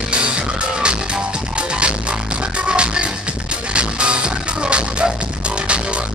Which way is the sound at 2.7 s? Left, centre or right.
Right.